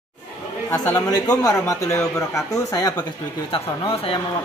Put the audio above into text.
Assalamualaikum warahmatullahi wabarakatuh. Saya Bagas Dwi Wicaksono. Saya